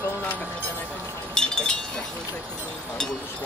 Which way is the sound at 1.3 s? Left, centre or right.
Centre.